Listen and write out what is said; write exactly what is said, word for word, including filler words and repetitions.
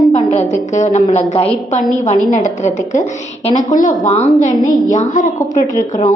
பண்ணுறதுக்கு, நம்மளை கைட் பண்ணி வழி நடத்துறதுக்கு எனக்குள்ளே வாங்கன்னு யாரை கூப்பிட்டுட்டு இருக்கிறோம்?